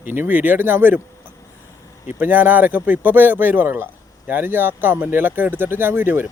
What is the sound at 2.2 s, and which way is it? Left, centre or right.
Speech, right.